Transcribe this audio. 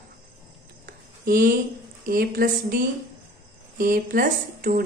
A, A plus D, A plus 2.